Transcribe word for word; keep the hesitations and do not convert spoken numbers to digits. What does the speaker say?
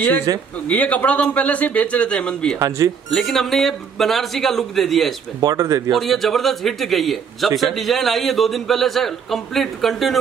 ये ये कपड़ा तो हम पहले से ही बेच रहे थे हेमंत भैया। हाँ जी। लेकिन हमने ये बनारसी का लुक दे दिया इस पे, बॉर्डर दे दिया, और ये जबरदस्त हिट गई है। जब से डिजाइन आई है दो दिन पहले से कंप्लीट कंटिन्यू।